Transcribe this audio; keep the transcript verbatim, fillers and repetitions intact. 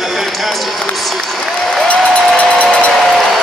A fantastic first season.